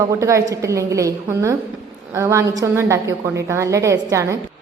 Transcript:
പുട്ട് കഴിച്ചിട്ടില്ലെങ്കിലേ ഒന്ന് വാങ്ങിച്ചൊന്ന് ഉണ്ടാക്കി വെക്കോണ്ട് കേട്ടോ, നല്ല ടേസ്റ്റാണ്.